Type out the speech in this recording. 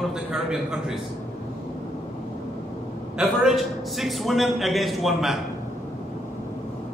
Of the Caribbean countries. Average 6 women against 1 man.